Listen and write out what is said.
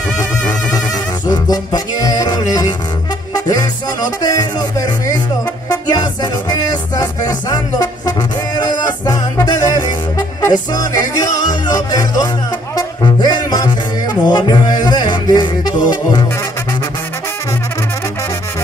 Su compañero le dijo: eso no te lo permito, ya sé lo que estás pensando, pero es bastante delito, eso ni Dios lo perdona, el matrimonio es bendito.